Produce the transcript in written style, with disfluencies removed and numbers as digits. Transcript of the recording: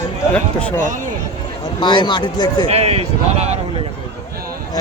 একটা শট। পায়ে মাটিতে লাগছে। এই বল আবার হলে গেছে।